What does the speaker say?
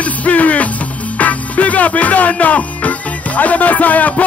Spirit. Big up, you don't know. I the Messiah.